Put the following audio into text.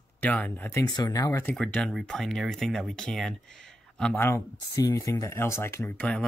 Done. I think so. Now I think we're done replanting everything that we can. I don't see anything that else I can replant.